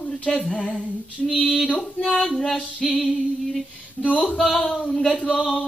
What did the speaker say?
Večni duh nam raširi, duhom ga.